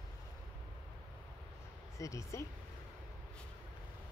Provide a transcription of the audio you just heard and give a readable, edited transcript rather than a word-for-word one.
Cerisier.